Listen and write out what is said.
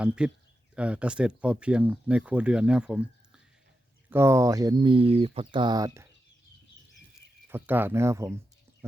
ารพิษเกษตรพอเพียงในครัวเรือนนะครับผม ก็เห็นมีผักกาดนะครับผม